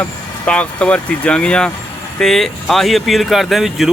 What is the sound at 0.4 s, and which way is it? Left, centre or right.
Speech, centre.